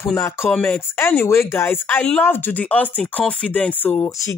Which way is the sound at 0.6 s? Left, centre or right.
Left.